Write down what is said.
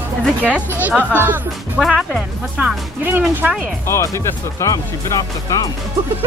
Is it good? Uh-oh. What happened? What's wrong? You didn't even try it. Oh, I think that's the thumb. She bit off the thumb.